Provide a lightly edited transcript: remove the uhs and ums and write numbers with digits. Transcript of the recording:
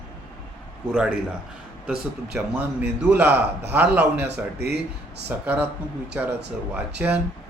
कुऱ्हाडीला, तसं तुमच्या मन मेंदूला धार लावण्यासाठी सकारात्मक विचाराचं वाचन.